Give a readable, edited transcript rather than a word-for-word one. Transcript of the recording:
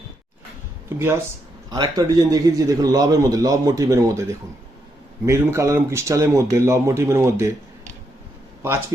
তো ভিউয়ার্স, আর একটা ডিজাইন দেখিয়ে দিচ্ছি, দেখুন লবের মধ্যে, লব মোটিভের মধ্যে দেখুন, মেরুন কালার ক্রিস্টালের মধ্যে, লব মোটিভের মধ্যে 5।